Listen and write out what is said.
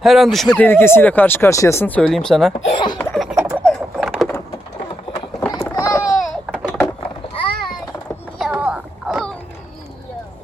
Her an düşme tehlikesiyle karşı karşıyasın, söyleyeyim sana.